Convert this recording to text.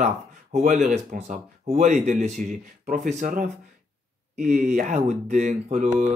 راف هو اللي responsable، هو اللي يدير le sujet. Professeur راف يعاود نقولوا.